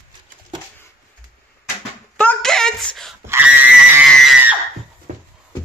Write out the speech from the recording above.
Buckets! Ah!